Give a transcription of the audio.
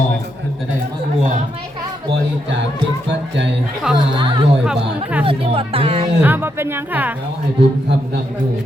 เพิ่นก็ได้มาร่วม บริจาคเป็นปัจจัย500 บาท ขอบคุณค่ะ พี่น้องเด้อ อ้าวบ่เป็นหยังค่ะ ขอให้บุญคำนำอยู่